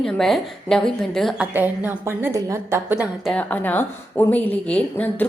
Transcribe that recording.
நம்ம நவீன் வந்து அத்தை நான் பண்ணதெல்லாம் தப்பு தான் அத்தை, ஆனால் உண்மையிலேயே நான்